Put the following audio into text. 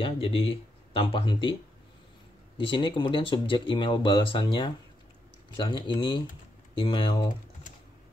Jadi tanpa henti. Di sini kemudian subjek email balasannya, misalnya ini email.